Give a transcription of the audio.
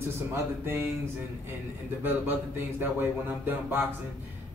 To some other things and develop other things. That way when I'm done boxing,